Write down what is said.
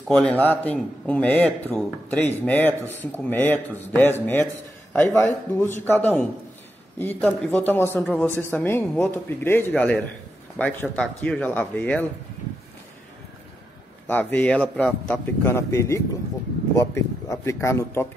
Escolhem lá, tem 1 metro, 3 metros, 5 metros, 10 metros. Aí vai do uso de cada um. E vou estar mostrando pra vocês também um outro upgrade, galera. A bike já tá aqui, eu já lavei ela. Lavei ela pra tá aplicando a película. Vou aplicar no top.